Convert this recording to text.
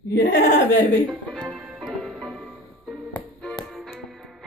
Yeah, baby.